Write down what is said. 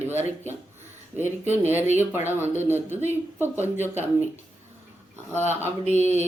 வரைக்கும் நிறைய படம் வந்து நிறுத்துது. இப்போ கொஞ்சம் கம்மி. அப்படி.